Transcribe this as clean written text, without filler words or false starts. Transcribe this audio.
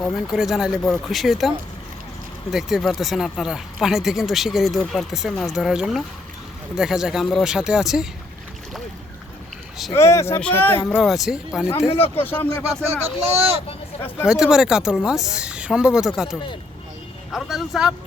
Comment করে জানাইলে বড় খুশি হইতাম। দেখতেই পারতেছেন আপনারা, পানিতে কিন্তু শিকারি দৌড় পারতেছে মাছ ধরার জন্য। দেখা যাক, আমরাও সাথে আছি, শিকারি ভাইয়ের সাথে আমরাও আছি পানিতে। হইতে পারে কাতল মাছ, সম্ভবত কাতল।